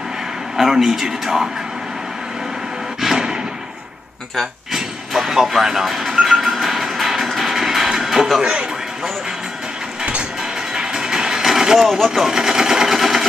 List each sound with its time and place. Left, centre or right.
0.6 s a man's voice: centre
3.0 s a sound: centre
4.7 s a sound: centre
8.4 s speech: right
10.7 s music: centre
11.8 s speech: centre
12.3 s sewing machine: centre